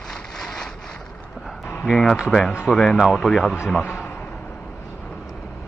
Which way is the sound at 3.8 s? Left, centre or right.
Left.